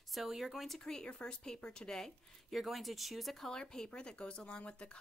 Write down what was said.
So you're going to create your first paper today. You're going to choose a color paper that goes along with the